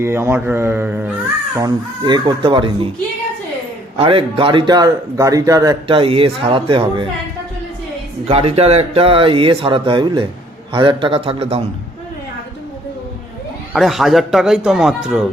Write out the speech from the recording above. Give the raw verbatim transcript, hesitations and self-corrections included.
আমার টন এ করতে পারিনি। শুকিয়ে গেছে। আরে গাড়িটার গাড়িটার একটা ইয়ে সারাতে হবে। ফ্যানটা চলেছে। গাড়িটার একটা ইয়ে সারাতে হবে বুঝলে, হাজার টাকা থাকলে দাও না। আরে হাজার টাকাই তো মাত্র।